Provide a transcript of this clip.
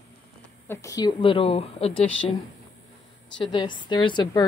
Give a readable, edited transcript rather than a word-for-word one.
A cute little addition to this. There's a bird.